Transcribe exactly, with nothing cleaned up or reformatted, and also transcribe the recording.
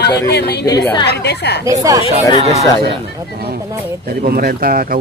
Dari Gemilang. Dari desa. Desa. Dari desa ya. Dari pemerintah.